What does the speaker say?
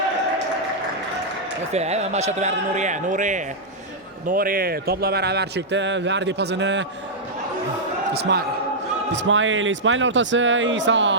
Efe hemen başladı, verdi Nuri'ye. Nuri. Nuri topla beraber çıktı. Verdi pasını. İsmail. İsmail ortası İsa.